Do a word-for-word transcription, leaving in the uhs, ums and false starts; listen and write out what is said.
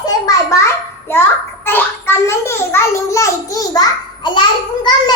Bye bye. Lock comment ചെയ്യുക, അല്ലെങ്കിൽ like ചെയ്യുക. എല്ലാവർക്കും.